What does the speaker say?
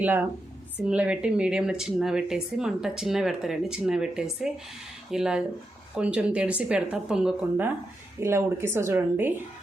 ఇలా సిమ్లో పెట్టి మీడియంలో చిన్న పెట్టేసి మంట చిన్న పెడతారండి. చిన్న పెట్టేసి ఇలా కొంచెం తెడిసి పెడతా పొంగకుండా ఇలా ఉడికిస్తా చూడండి.